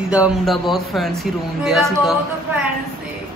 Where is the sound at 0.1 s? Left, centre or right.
Centre.